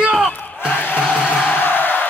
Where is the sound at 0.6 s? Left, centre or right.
Left.